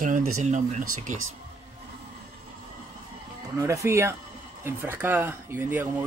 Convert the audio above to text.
Solamente es el nombre, no sé qué es. Pornografía enfrascada y vendida como